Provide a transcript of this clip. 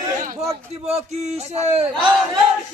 Vote দিব কিসে?